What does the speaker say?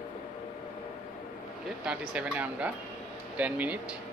ওকে, 37-এ আমরা 10 মিনিট।